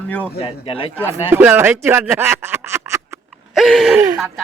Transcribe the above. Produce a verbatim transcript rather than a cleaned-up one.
อย่าอย่าไล่จวดนะ อย่าไล่จวดนะ ตัด